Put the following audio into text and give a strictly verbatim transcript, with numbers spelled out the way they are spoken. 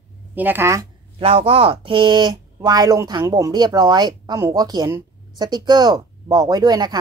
นี่นะคะ เราก็เทไวน์ลงถังบ่มเรียบร้อยป้าหมูก็เขียนสติกเกอร์บอกไว้ด้วยนะคะ